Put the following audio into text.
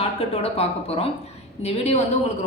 ஷார்ட்கட்டோட பார்க்க போகிறோம். இந்த வீடியோ வந்து உங்களுக்கு.